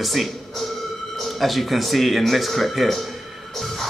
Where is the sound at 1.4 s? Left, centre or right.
Centre.